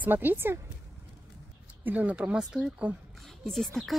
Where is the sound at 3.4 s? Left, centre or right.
Centre.